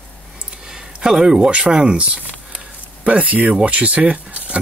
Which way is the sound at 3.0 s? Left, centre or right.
Right.